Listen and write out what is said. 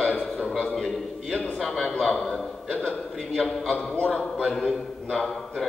В своем размере. И это самое главное. Это пример отбора больных на терапию.